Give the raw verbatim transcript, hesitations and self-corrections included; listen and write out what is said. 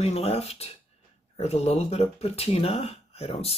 Left, or the little bit of patina. I don't